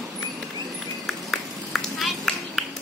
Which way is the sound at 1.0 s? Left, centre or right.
Centre.